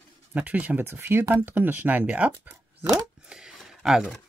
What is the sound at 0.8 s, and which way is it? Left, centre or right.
Speech, right.